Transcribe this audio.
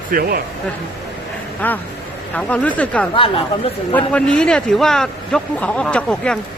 เสียวอ่ะ อ่ะถามความรู้สึกก่อน บ้านหน่อยความรู้สึก วันนี้เนี่ยถือว่ายกภูเขาออกจากอกยัง